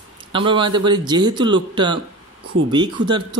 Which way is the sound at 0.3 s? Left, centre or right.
Centre.